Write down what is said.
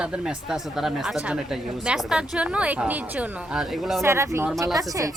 যাদের মেস্তা আছে তারা মেস্তার জন্য এটা ইউজ করবেন। মেস্তার জন্য, একনির জন্য। আর এগুলো হলো নরমাল আছে।